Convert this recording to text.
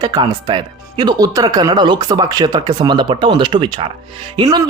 ಕಾಣಿಸ್ತಾ ಇದೆ. ಇದು ಉತ್ತರ ಕನ್ನಡ ಲೋಕಸಭಾ ಕ್ಷೇತ್ರಕ್ಕೆ ಸಂಬಂಧಪಟ್ಟ ಒಂದಷ್ಟು ವಿಚಾರ. ಇನ್ನೊಂದು.